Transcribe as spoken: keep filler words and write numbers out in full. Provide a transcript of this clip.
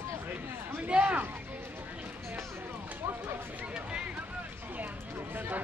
Coming down.